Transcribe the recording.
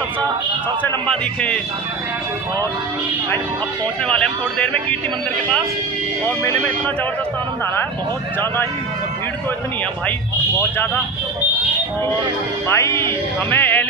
सबसे लंबा दिखे। और अब पहुंचने वाले हम थोड़ी देर में कीर्ति मंदिर के पास। और मेले में इतना ज़बरदस्त आनंद आ रहा है, बहुत ज़्यादा ही भीड़ तो इतनी है भाई, बहुत ज़्यादा। और भाई हमें।